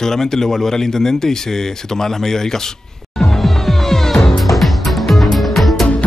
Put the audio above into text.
Seguramente lo evaluará el intendente y se tomarán las medidas del caso.